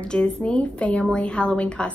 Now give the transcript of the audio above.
Disney family Halloween costume.